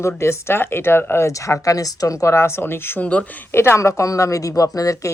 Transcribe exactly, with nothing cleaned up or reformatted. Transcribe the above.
ড্রেসটা, এটা ঝাড়খান স্টোন করা আছে, অনেক সুন্দর। এটা আমরা কম দামে দিব আপনাদেরকে।